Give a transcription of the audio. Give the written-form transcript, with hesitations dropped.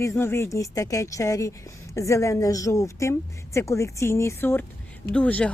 Різновидність таке чері зелене з жовтим. Це колекційний сорт. Дуже